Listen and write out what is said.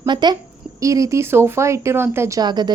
ಮತ್ತು ಈ ರೀತಿ ಸೋಫಾ ಇಟ್ಟಿರುವಂಥ ಜಾಗದಲ್ಲಿ.